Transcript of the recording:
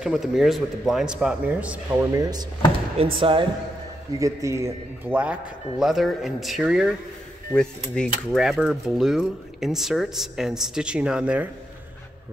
Come with the mirrors, with the blind spot mirrors, power mirrors. Inside, you get the black leather interior with the Grabber blue inserts and stitching on there.